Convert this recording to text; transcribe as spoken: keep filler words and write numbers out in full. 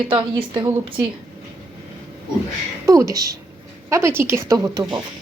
Та їсти голубці. Будеш. Будеш. Аби тільки хто готував.